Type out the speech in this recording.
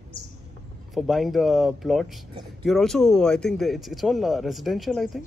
For buying the plots. You're also, I think it's all residential, I think.